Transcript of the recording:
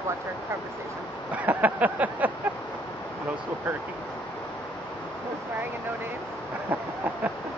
Watch our conversations. No swearing. No swearing and no names.